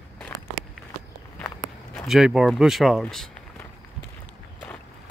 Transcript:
J-Bar Bush Hogs.